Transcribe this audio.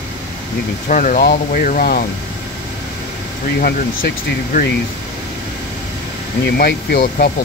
You can turn it all the way around 360 degrees, and you might feel a couple